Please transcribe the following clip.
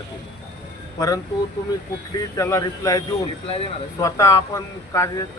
परंतु तुम्ही कुठली त्याला रिप्लाय देऊन स्वतः आपण कार्य.